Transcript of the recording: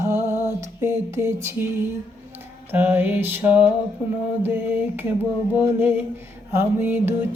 হাত পেতেছি, তাই স্বপ্ন দেখব বলে আমি দু।